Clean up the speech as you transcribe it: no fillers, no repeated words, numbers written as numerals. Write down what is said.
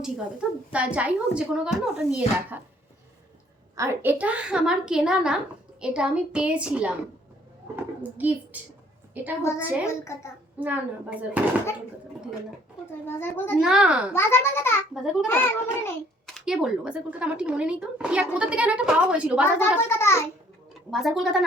ঠিক হবে। তো তা যাই হোক, যে কোনো কারণে ওটা নিয়ে রাখা। আর এটা আমার কেনা না, এটা আমি পেয়েছিলাম গিফট। এটা হচ্ছে কলকাতা। না না, বাজার কলকাতা থেকে না। কোথায় বাজার কলকাতা? না। বাজার কলকাতা। বাজার কলকাতা। হ্যাঁ, আমার মনে নেই। কে বললো বাজার কলকাতা? আমার ঠিক মনে নেই তো। কি এক কোথা থেকে একটা পাওয়া হয়েছিল বাজার বাজার কলকাতা। কলকাতায়। বাজার কলকাতা।